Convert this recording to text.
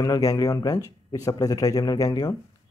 Ganglion branch, which supplies the trigeminal ganglion.